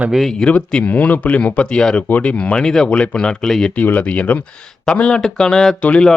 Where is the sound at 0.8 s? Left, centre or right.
Left.